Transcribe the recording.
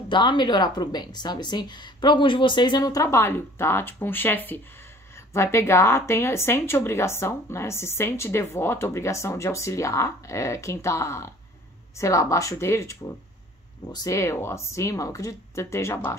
A melhorar pro bem, sabe assim? Para alguns de vocês é no trabalho, tá? Tipo um chefe vai pegar, sente obrigação, né? Se sente devoto, obrigação de auxiliar quem tá, sei lá, abaixo dele, tipo você ou acima, eu acredito que esteja abaixo.